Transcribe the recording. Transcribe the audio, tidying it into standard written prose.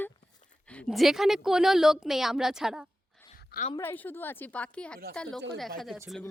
যেখানে কোনো লোক নেই আমরা ছাড়া, আমরাই শুধু আছি, বাকি একটা লোকও দেখা যাচ্ছে না।